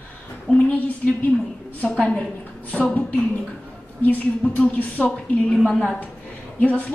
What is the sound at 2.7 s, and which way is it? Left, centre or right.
A woman's voice, left.